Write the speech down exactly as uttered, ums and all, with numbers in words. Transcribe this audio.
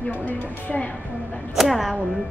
有那种渲染风的感觉。接下来我们。